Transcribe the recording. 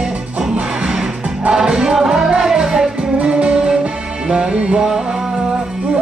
愛の花が咲く。何は。